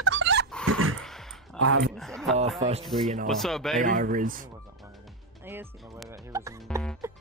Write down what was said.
I have first degree in What's up, baby? AI Riz. I guess. No way that he was in.